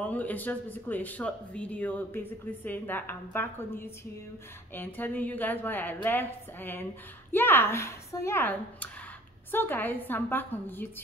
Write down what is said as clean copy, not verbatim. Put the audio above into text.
It's just basically a short video basically saying that I'm back on YouTube and telling you guys why I left. And yeah, so guys, I'm back on YouTube.